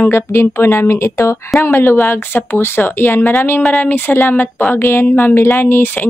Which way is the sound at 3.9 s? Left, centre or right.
Left.